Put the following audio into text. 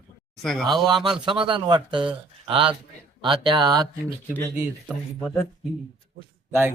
सांगा. अहो, आम्हाला समाधान वाटतं. आज त्या अतिवृष्टीमध्ये समजी मदत केली. गाय.